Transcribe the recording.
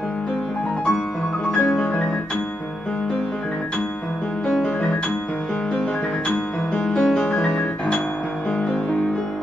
(no speech)